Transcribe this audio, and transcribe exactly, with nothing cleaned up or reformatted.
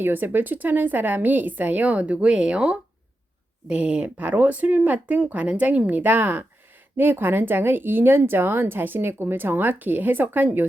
요셉을 추천한 사람이 있어요. 누구예요? 네, 바로 술 맡은 관원장입니다. 네, 관원장은 이 년 전 자신의 꿈을 정확히 해석한